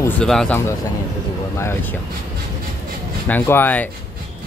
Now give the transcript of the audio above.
50分上车，3点45分要一桥，难怪。